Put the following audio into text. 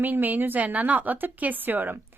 İlmeğin üzerinden atlatıp kesiyorum.